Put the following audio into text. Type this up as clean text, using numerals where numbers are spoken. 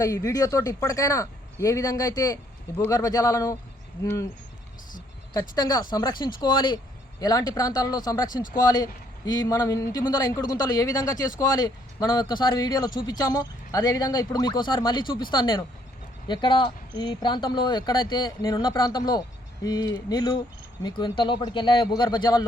ఈ వీడియోతోటి ఇప్పటికైనా ఏ విధంగా అయితే ఈ భూగర్భ జలాలను ఖచ్చితంగా సంరక్షించుకోవాలి, ఎలాంటి ప్రాంతాలలో సంరక్షించుకోవాలి, ఈ మనం ఇంటి ముందర ఇంకుడు గుంతలు ఏ విధంగా చేసుకోవాలి మనం ఒక్కసారి వీడియోలో చూపించాము. అదేవిధంగా ఇప్పుడు మీకు ఒకసారి మళ్ళీ చూపిస్తాను నేను. ఎక్కడ ఈ ప్రాంతంలో ఎక్కడైతే నేనున్న ప్రాంతంలో ఈ నీళ్లు మీకు ఎంత లోపలికి వెళ్ళాయో భూగర్భ జలాలు.